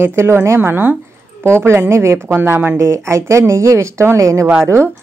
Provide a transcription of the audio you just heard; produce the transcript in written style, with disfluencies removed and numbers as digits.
నేతిలోనే మనం పోపులన్నీ వేపుకుందామండి. అయితే నెయ్యి ఇష్టం లేని వారు